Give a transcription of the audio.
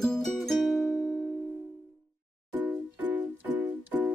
(no speech)